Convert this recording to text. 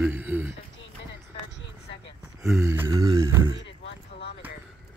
15 minutes 13 seconds. Completed 1 kilometer.